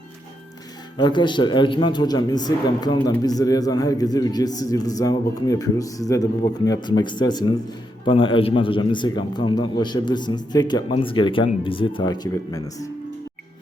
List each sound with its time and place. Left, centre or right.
0.9 s a man's voice: centre